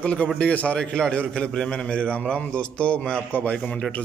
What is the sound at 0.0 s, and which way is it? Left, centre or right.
Speech, left.